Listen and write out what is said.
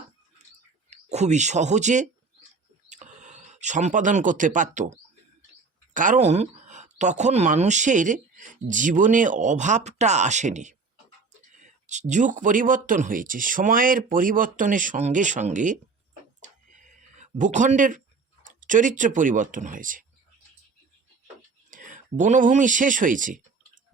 খুবই সহজে সম্পাদন করতে পারত, কারণ তখন মানুষের জীবনে অভাবটা আসেনি। যুগ পরিবর্তন হয়েছে, সময়ের পরিবর্তনের সঙ্গে সঙ্গে ভূখণ্ডের চরিত্র পরিবর্তন হয়েছে, বনভূমি শেষ হয়েছে।